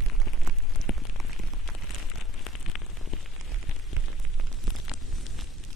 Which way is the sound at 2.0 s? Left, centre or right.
Left.